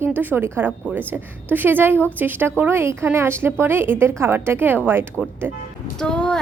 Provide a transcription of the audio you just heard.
কিন্তু শরীর খারাপ করেছে। তো সে যাই হোক, চেষ্টা করো এইখানে আসলে পরে এদের খাবারটাকে অ্যাভয়েড করতে। তো।